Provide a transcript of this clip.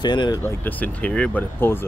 Fan of like this interior, but it pulls